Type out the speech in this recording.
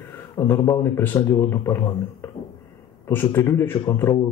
Normálne presadilo do parlamentu. To sú tí ľudia, čo kontrolujú.